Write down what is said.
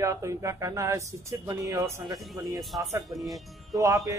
तो इनका कहना है शिक्षित बनिए और संगठित बनिए, शासक बनिए। तो आप।